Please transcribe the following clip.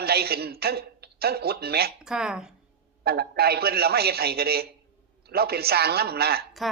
ไดขึ้นทั้งกุฏแหม ค่ะ นั่นล่ะกายเพิ่นละมาเฮ็ดให้ก็เลยเราเป็นสร้างนำนะ ค่